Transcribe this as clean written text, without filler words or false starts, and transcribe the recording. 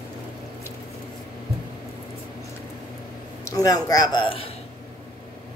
I'm going to grab a